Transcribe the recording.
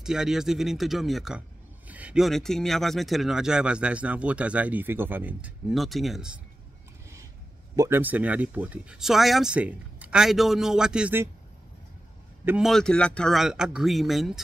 Odd years living into Jamaica. The only thing mi have, as mi tell unu, a driver's license and voter's ID fi government. Nothing else. But dem seh mi a deportee. So I am saying, I don't know what is the multilateral agreement.